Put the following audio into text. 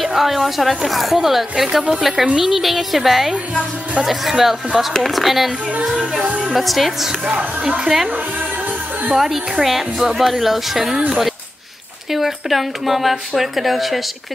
Oh jongens, dat ruikt echt goddelijk. En ik heb ook lekker een mini dingetje bij. Wat echt geweldig van pas komt. En een, wat is dit? Een crème. Body crème, body lotion. Body... Heel erg bedankt mama voor de cadeautjes. Ik vind